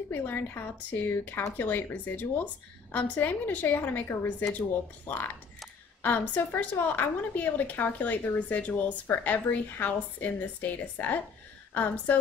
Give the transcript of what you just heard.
We learned how to calculate residuals. Today I'm going to show you how to make a residual plot. So first of all, I want to be able to calculate the residuals for every house in this data set. So